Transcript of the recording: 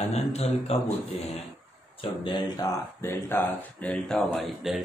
अनंत हल कब होते हैं? जब delta, delta x, delta y, delta।